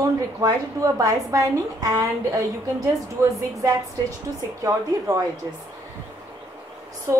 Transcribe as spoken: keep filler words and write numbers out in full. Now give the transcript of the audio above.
Don't require to do a bias binding, and uh, you can just do a zigzag stitch to secure the raw edges. So